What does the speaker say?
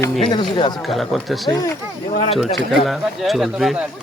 নিয়ে খেলা করতেছে, চলছে খেলা, চলবে।